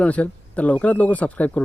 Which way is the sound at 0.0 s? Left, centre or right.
Left.